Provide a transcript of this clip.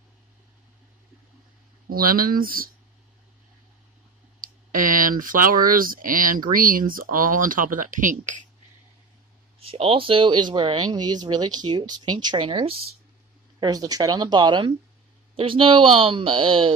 Lemons and flowers and greens all on top of that pink. She also is wearing these really cute pink trainers. Here's the tread on the bottom. There's no